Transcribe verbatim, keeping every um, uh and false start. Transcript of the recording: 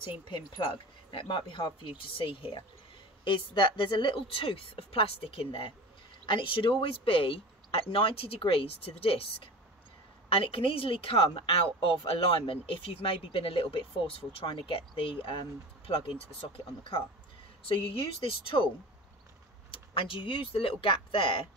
Pin plug, now it might be hard for you to see here, is that there's a little tooth of plastic in there, and it should always be at ninety degrees to the disc. And it can easily come out of alignment if you've maybe been a little bit forceful trying to get the um, plug into the socket on the car. So you use this tool and you use the little gap there.